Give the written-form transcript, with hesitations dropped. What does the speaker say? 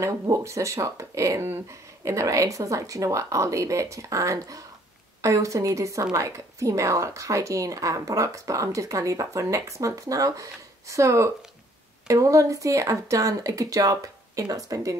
I walked to the shop in the rain, so I was like, do you know what, I'll leave it. And I also needed some like female like hygiene products, but I'm just gonna leave that for next month now. So in all honesty, I've done a good job in not spending.